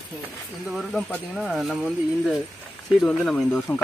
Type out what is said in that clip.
இந்த வருடம் பார்த்தீங்கன்னா நம்ம வந்து இந்த சீடு வந்து நம்ம இந்த வருஷம்.